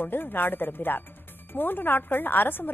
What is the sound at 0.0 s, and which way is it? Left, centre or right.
A woman's voice, left.